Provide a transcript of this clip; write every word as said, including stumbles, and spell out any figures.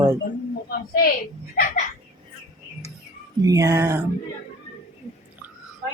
Yan.